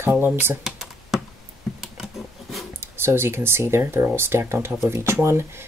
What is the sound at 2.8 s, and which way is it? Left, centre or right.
Speech, right.